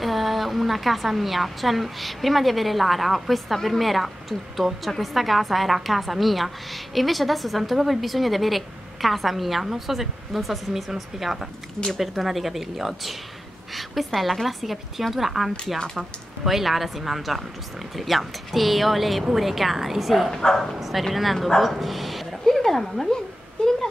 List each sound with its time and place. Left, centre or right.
0.0 s a woman's voice: centre
20.4 s speech: centre
21.1 s a woman's voice: centre
22.4 s speech: centre